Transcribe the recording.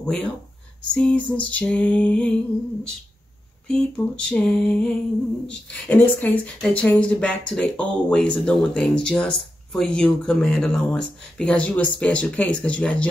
Well, seasons change. People change. In this case, they changed it back to their old ways of doing things just for you, Commander Lawrence, because you a special case, because you got